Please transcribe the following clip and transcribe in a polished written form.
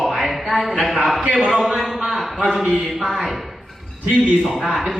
ไหม ได้เลย นะครับเกมของเราง่ายมากๆเราจะมีป้าย ที่มีสองด้านก็คือ